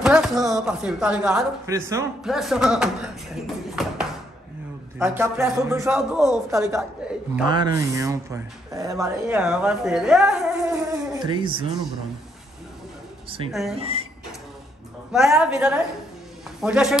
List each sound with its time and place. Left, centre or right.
0.0 s a man's voice: centre
11.1 s a man's voice: centre
13.5 s speech: centre
13.7 s a man's voice: centre
15.1 s speech: centre